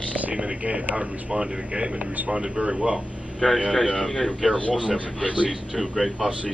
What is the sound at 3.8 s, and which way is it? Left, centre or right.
Speech, left.